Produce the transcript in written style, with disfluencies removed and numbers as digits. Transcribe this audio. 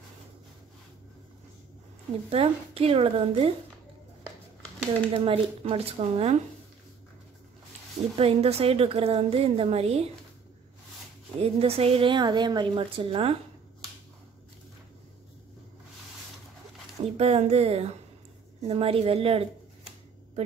இப்போ கீழே உள்ளதை வந்து இது இந்த மாதிரி மடிச்சுக்கோங்க. இப்போ இந்த சைடு இருக்கிறத வந்து இந்த மாதிரி, இந்த சைடையும் அதே மாதிரி மடிச்சிடலாம். இப்போ வந்து இந்த மாதிரி வெளில எடுத்து.